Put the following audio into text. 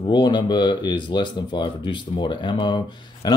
Raw number is less than 5, reduce the mortar ammo. And